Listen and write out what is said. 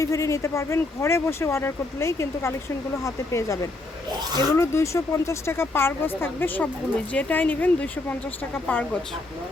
Delivery নিতে পারবেন। ঘরে বসে অর্ডার করলেই কিন্তু কালেকশনগুলো হাতে পেয়ে যাবেন। এগুলো 250 টাকা পার গজ থাকবে সবগুলোই, যেটাই নেবেন 250 টাকা পার গজ।